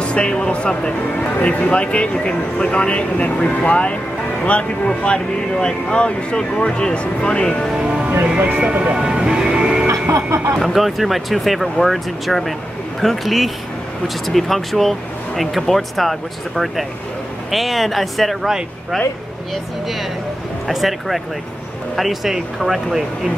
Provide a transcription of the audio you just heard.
Say a little something. And if you like it, you can click on it and then reply. A lot of people reply to me and they're like, oh, you're so gorgeous and funny. And like stuff like that. I'm going through my two favorite words in German. Pünktlich, which is to be punctual, and Geburtstag, which is a birthday. And I said it right, right? Yes, you did. I said it correctly. How do you say correctly in